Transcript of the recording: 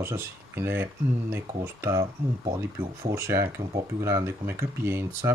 Cosa simile ne costa un po' di più, forse anche un po' più grande come capienza.